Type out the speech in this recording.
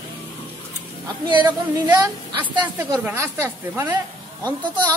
আপনি এরকম নিলেন, আস্তে আস্তে করবেন, আস্তে আস্তে, মানে অন্তত।